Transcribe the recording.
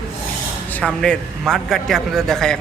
সামনের মাঠঘাটটি আপনাদের দেখায়।